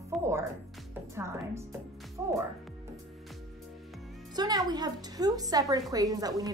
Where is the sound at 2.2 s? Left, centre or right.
Centre.